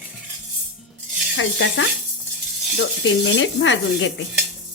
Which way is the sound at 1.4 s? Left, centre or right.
Left.